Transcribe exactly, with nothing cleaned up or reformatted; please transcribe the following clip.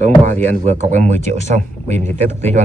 Tối hôm qua thì anh vừa cọc em mười triệu xong, bây giờ mình sẽ test thực tế cho anh.